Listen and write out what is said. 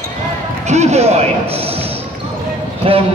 2 points. From